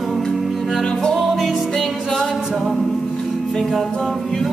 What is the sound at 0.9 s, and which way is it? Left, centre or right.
Music, centre.